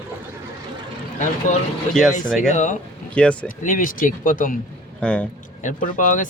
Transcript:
তারপর কি আছে ব্যাগে? কি আছে? লিপস্টিক প্রথম। হ্যাঁ। এরপর পাওয়া গেছে।